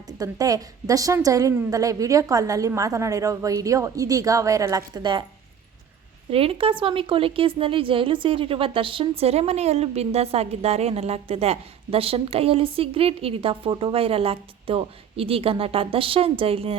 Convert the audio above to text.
ಆಗ್ತಿದ್ದಂತೆ Darshan ಜೈಲಿನಿಂದಲೇ video ಕಾಲ್ನಲ್ಲಿ ಮಾತನಾಡಿರೋ video ಇದೀಗ viral ಆಗ್ತಿದೆ. ರೇಣುಕಾಸ್ವಾಮಿ ಕೊಲೆ ಕೇಸ್ನಲ್ಲಿ ಜೈಲು ಸೇರಿರುವ ದರ್ಶನ್ ಸೆರೆಮನೆಯಲ್ಲೂ ಬಿಂದಾಸ್ ಆಗಿದ್ದಾರೆ ಎನ್ನಲಾಗ್ತಿದೆ. ದರ್ಶನ್ ಕೈಯಲ್ಲಿ ಸಿಗರೇಟ್ ಹಿಡಿದ ಫೋಟೋ ವೈರಲ್ ಆಗ್ತಿತ್ತು. ಇದೀಗ ನಟ ದರ್ಶನ್ ಜೈಲಿನ.